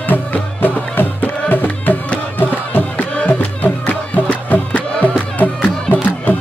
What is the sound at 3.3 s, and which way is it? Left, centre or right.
Music, left.